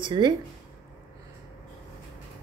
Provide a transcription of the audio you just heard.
வச்சுது.